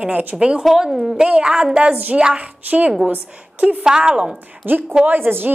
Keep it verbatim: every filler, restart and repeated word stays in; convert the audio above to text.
Vem rodeadas de artigos que falam de coisas, de